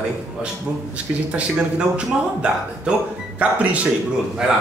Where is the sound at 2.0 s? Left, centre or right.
Centre.